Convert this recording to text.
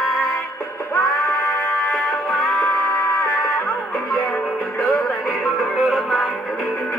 Why, oh yeah, love that little girl of mine.